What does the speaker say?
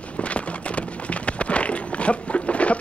Hup, hup.